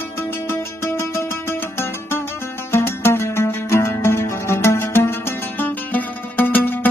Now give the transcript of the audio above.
(no speech)